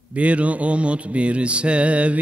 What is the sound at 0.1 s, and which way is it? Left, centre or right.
Music, right.